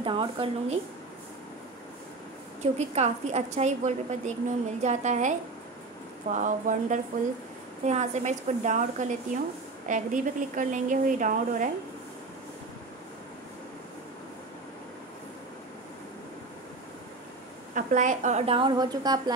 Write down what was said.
Download कर लूँगी क्योंकि काफ़ी अच्छा ही वॉलपेपर देखने में मिल जाता है। वाह वंडरफुल। तो यहाँ से मैं इसको डाउनलोड कर लेती हूँ। एग्री पे क्लिक कर लेंगे, वही डाउनलोड हो रहा है। अप्लाई डाउनलोड हो चुका, अप्लाई।